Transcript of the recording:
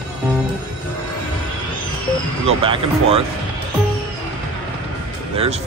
We'll go back and forth. There's